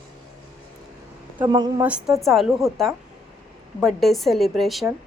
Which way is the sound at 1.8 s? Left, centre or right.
Centre.